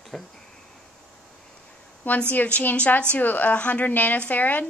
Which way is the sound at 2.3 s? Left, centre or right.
Left.